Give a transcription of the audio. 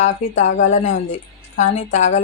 Coffee తాగాలనే ఉంది. కానీ.